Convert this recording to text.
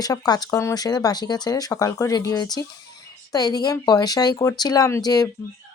সব কাজকর্ম সেরে বাসি কাজ সেরে সকাল করে রেডি হয়েছি। তো এদিকে আমি পয়সাই করছিলাম যে।